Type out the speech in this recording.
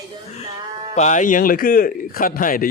ปลาอีหยังล่ะคือคัดให้แต่